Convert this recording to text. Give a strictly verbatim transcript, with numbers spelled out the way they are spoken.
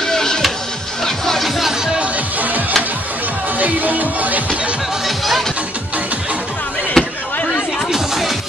Backside disaster. Feeble. three sixty.